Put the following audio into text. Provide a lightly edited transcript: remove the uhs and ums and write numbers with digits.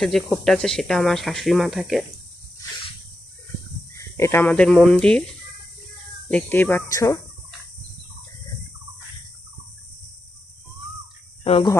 যে খোপটা আছে সেটা আমার শাশুড়ি মা থাকে। এটা আমাদের মন্দির, দেখতেই পাচ্ছ। ঘর।